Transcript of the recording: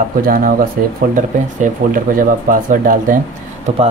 आपको जाना होगा सेव फोल्डर पे। सेव फोल्डर पे जब आप पासवर्ड डालते हैं तो।